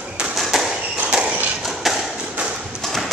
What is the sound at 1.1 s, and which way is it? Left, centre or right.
Tap, centre.